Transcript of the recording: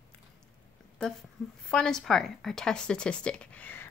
The funnest part, our test statistic.